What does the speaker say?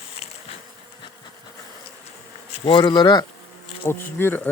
Bu arılara 31